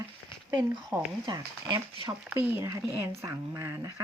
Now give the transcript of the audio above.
เป็นของจากแอป Shopee นะคะ ที่แอนสั่งมานะคะ